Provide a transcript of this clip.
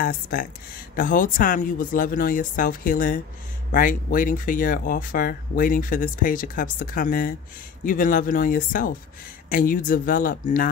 Aspect. The whole time you was loving on yourself, healing, right? Waiting for your offer, waiting for this Page of Cups to come in. You've been loving on yourself and you develop.